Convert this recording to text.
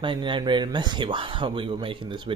99 rated Messi while we were making this video.